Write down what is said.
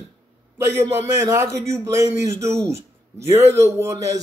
Like, yo, my man, how could you blame these dudes? You're the one that's